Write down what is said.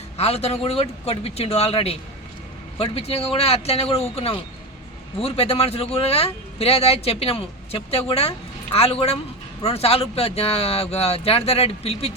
వాళ్ళతో కూడా కొట్టిపించిండు ఆల్రెడీ. కొట్టిపించినాక కూడా అట్లనే కూడా ఊకున్నాము. ఊరు పెద్ద మనుషులు కూడా ఫిర్యాదు అయితే చెప్పినాము. చెప్తే కూడా వాళ్ళు కూడా 2 సార్లు జనార్దన్ రెడ్డి పిలిపించి.